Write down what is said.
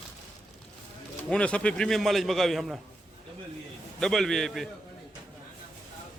હું ને સફી પ્રીમિયમ માલ જ મગાવી હમણાં, ડબલ વીઆઈપી.